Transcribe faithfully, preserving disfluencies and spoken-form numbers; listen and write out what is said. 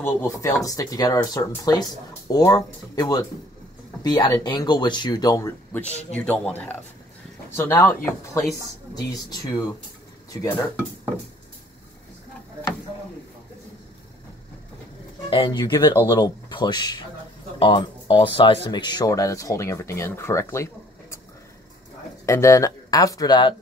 Will, will fail to stick together at a certain place, or it would be at an angle which you don't which you don't want to have. So now you place these two together, and you give it a little push on all sides to make sure that it's holding everything in correctly. And then after that,